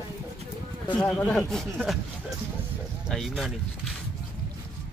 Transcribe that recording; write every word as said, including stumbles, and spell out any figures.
Aiman ni.